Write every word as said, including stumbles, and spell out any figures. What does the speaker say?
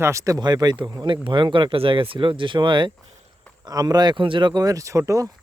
আসতে ভয় পাইতো, অনেক ভয়ঙ্কর একটা জায়গা ছিল। যে সময় আমরা এখন যেরকমের ছোট।